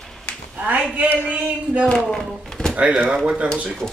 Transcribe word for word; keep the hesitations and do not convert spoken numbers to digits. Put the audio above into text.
¡Ay, qué lindo! Ahí le da vuelta al hocico.